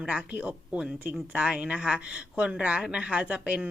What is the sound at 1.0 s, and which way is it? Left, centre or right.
Speech, right.